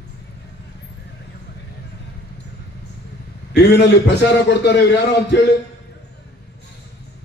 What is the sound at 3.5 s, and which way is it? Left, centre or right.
A man's voice, left.